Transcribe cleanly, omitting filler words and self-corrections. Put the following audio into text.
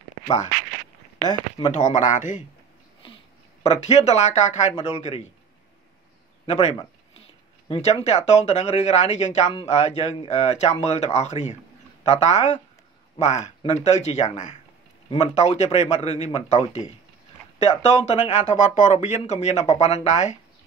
បាទណា មិនធម្មតាទេ ប្រធានតុលាការខេត្តមណ្ឌលគិរីណាប្រិយមិត្ត។ អញ្ចឹងតាក់ទងទៅនឹងរឿងរ៉ាវនេះ យើងចាំមើលទាំងអស់គ្នា តើបាទនឹងទៅជាយ៉ាងណា។ មិនតូចទេប្រិយមិត្ត រឿងនេះមិនតូចទេ។ តាក់ទងទៅនឹងអត្ថបទព័ត៌មានក៏មានតែប៉ុណ្្នឹងដែរ។